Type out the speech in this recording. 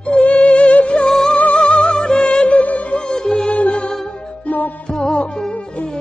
이별의 눈물이냐 목포의.